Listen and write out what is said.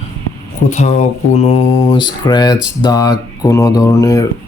কোথাও কোনো স্ক্র্যাচ, দাগ, কোনো ধরনের।